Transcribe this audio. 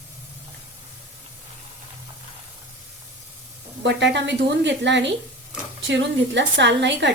बटाटा मी धुवून घेतला आणि चिरून घेतला, साल नाही काढली.